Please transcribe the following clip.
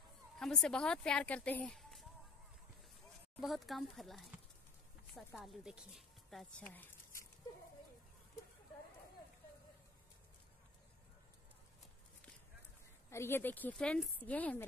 हम उसे बहुत प्यार करते हैं। बहुत कम फला है सतालू, देखिए कितना अच्छा है। और ये देखिए फ्रेंड्स, ये है मेरा।